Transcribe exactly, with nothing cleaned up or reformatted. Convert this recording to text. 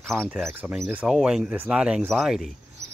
Context. I mean, this whole, it's not anxiety.